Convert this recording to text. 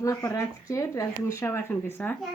Me xwe red kir, ez nîşa wexim dîsa.